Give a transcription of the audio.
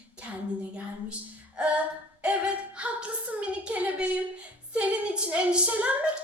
Kendine gelmiş. Evet, haklısın minik kelebeğim. Senin için endişelenmek